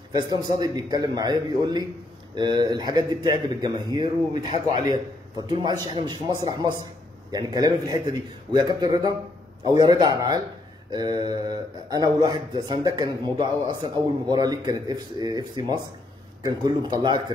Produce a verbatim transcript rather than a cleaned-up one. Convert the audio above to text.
فاسلام صادق بيتكلم معايا بيقول لي آه، الحاجات دي بتعجب الجماهير وبيضحكوا عليها. فقلت له معلش إحنا مش في مسرح مصر، يعني كلامي في الحتة دي. ويا كابتن رضا أو يا رضا عبعال، آه، أنا أول واحد ساندك. كان الموضوع أول أصلا أول مباراة ليك كانت اف سي مصر، كان كله مطلعك.